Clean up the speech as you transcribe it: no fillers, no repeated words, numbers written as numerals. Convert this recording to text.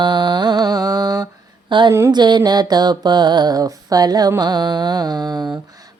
అంజన తప ఫలమా.